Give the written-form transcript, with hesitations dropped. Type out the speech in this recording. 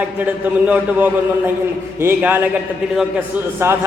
എടുത്ത് മുന്നോട്ട് പോകുന്നുണ്ടെങ്കിൽ ഈ കാലഘട്ടത്തിൽ ഇതൊക്കെ.